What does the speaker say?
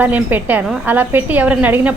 నేను పెట్టాను. అలా పెట్టి ఎవరైనా అడిగినప్పుడు.